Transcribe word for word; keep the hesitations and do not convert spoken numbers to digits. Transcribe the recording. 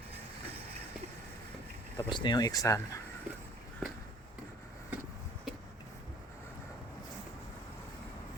Tapos na yung exam.